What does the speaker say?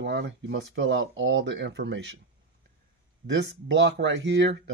You must fill out all the information. This block right here,